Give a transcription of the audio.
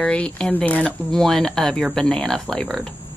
And then one of your banana flavored.